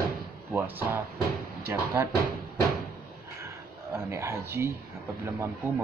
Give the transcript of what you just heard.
Puasa, zakat, naik haji apabila mampu.